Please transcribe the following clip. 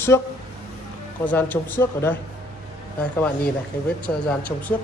Xước, có dán chống xước ở đây. Đây các bạn nhìn này, cái vết dán chống xước.